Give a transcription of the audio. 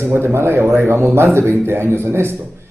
En Guatemala y ahora llevamos más de 20 años en esto.